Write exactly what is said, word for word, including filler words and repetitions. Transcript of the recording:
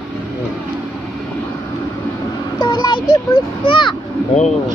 Hmm. Tulang itu besar. Oh.